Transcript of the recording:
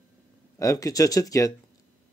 Ev kiçe çi diket?